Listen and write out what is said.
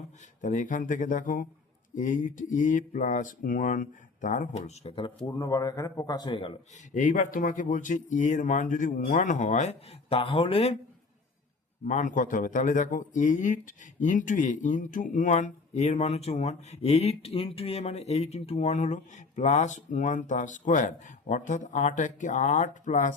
তাহলে এখান থেকে দেখো, 8 এ প্লাস ওয়ান তার হোল স্কোয়ার। তাহলে পূর্ণ বর্গাকারে প্রকাশ হয়ে গেল। এইবার তোমাকে বলছে, এর মান যদি ওয়ান হয় তাহলে মান কত হবে? তাহলে দেখো, 8 into a into one, এর মান হচ্ছে one, eight into এ মানে eight into one হলো, প্লাস ওয়ান তার স্কোয়ার, অর্থাৎ আট এককে আট প্লাস।